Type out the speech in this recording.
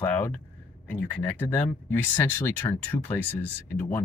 Cloud and you connected them, you essentially turned two places into one.